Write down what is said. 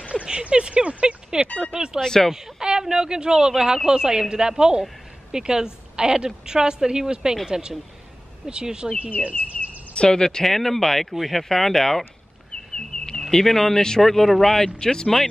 Is he right there? I was like, I have no control over how close I am to that pole because I had to trust that he was paying attention, which usually he is. So the tandem bike, we have found out, even on this short little ride, just might